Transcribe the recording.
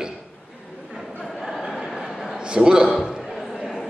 ¿Seguro?